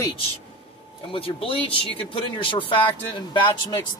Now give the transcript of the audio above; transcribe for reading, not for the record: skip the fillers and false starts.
Bleach. And with your bleach, you can put in your surfactant and batch mix.